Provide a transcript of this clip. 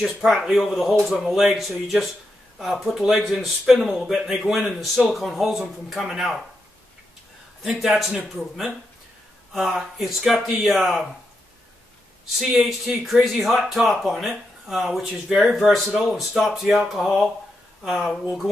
Just partly over the holes on the legs, so you just put the legs in and spin them a little bit, and they go in and the silicone holds them from coming out. I think that's an improvement. It's got the CHT Crazy Hot Top on it, which is very versatile and stops the alcohol. Will go